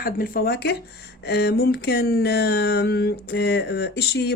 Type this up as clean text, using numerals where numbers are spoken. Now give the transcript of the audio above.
من الفواكه، ممكن إشي.